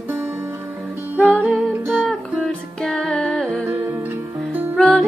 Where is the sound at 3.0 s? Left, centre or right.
Centre.